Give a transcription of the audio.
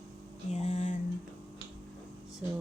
Yan. So,